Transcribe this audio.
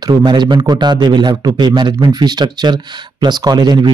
Through management quota, they will have to pay management fee structure plus college and